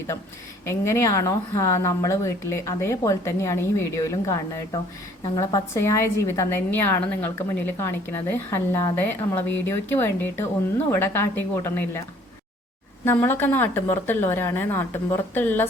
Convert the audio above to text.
എങ്ങനെയാണോ നമ്മൾ വീട്ടിൽ അതേപോലെ തന്നെയാണ് ഈ വീഡിയോയിലും കാണുന്നത് കേട്ടോ. ഞങ്ങളെ പച്ചയായ ജീവിതം തന്നെയാണ് നിങ്ങൾക്ക് മുന്നിൽ കാണിക്കുന്നത്. അല്ലാതെ നമ്മളെ വീഡിയോയ്ക്ക് വേണ്ടിയിട്ട് ഒന്നും ഇവിടെ കാട്ടി കൂട്ടണില്ല. നമ്മളൊക്കെ നാട്ടിൻപുറത്തുള്ളവരാണ്. നാട്ടിൻപുറത്തുള്ള